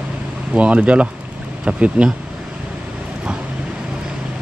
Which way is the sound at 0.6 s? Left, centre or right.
Right.